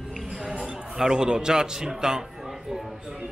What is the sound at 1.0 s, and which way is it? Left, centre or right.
A man's voice, centre.